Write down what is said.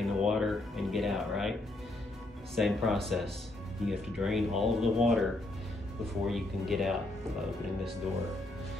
The water and get out, right? Same process. You have to drain all of the water before you can get out by opening this door.